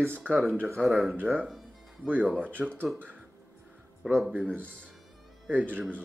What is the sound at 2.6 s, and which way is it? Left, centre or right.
Speech, centre.